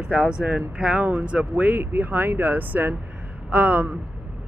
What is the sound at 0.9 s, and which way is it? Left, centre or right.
Speech, right.